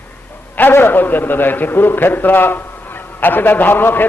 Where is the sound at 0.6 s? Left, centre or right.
Left.